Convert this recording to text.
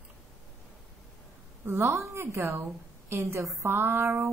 Long ago, in the far